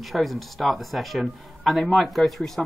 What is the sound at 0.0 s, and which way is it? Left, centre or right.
Speech, centre.